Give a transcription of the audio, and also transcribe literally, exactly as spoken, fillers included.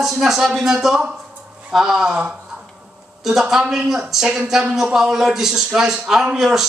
Sinasabi na to, uh, to the coming, second coming of our Lord Jesus Christ, arm yourself.